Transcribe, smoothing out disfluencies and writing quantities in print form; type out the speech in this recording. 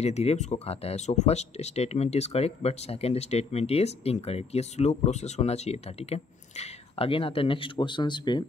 धीरे धीरे उसको खाता है। So first statement is correct but second statement is incorrect. ये स्लो प्रोसेस होना चाहिए था, ठीक है। अगेन आते हैं नेक्स्ट क्वेश्चन पे।